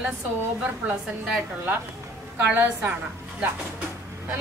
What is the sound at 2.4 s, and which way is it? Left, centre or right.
Speech, right.